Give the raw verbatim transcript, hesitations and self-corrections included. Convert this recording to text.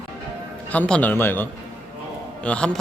한 판 얼마 이거? 이거 한 판.